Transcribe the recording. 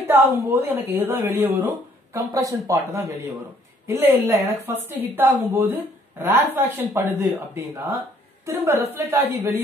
ஆகும்போது எனக்கு எதுதான் வெளியே வரும்? கம்ப்ரஷன் பார்ட் தான் வெளியே வரும். இல்ல இல்ல, எனக்கு ஃபர்ஸ்ட் ஹிட் ஆகும்போது ரேர்ஃபாக்ஷன் படுது அப்படின்னா திரும்ப ரிஃப்ளெக்ட் ஆகி வெளியே.